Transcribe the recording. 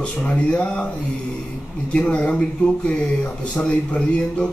Personalidad y tiene una gran virtud que, a pesar de ir perdiendo,